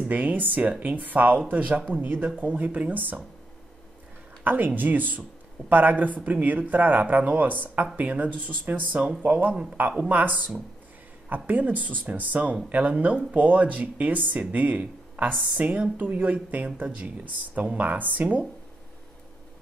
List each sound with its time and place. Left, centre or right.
0.1 s speech: right
1.5 s speech: right
2.0 s speech: right
4.5 s speech: right
9.5 s speech: right
9.8 s speech: right